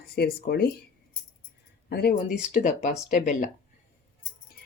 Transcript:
ಸೇರಿಸ್ಕೊಳ್ಳಿ. ಅಂದರೆ ಒಂದಿಷ್ಟು ದಪ್ಪ ಅಷ್ಟೇ ಬೆಲ್ಲ.